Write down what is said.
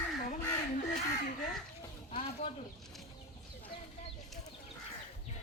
போட்டு.